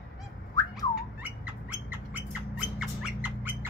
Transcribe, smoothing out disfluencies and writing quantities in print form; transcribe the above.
(no speech)